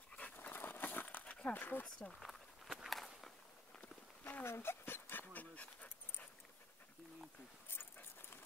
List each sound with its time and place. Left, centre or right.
0.1 s dog: left
0.5 s dog: left
1.2 s a sound: left
1.5 s speech: left
1.9 s speech: centre
2.1 s walk: centre
4.2 s a sound: left
4.5 s dog: left
5.3 s dog: left
7.7 s dog: left